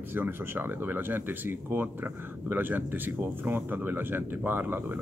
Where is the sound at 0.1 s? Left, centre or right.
Right.